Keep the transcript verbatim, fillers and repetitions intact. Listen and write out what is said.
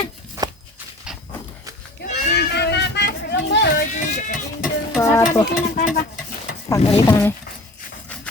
ว่าตัว ผักอะไรทางนี้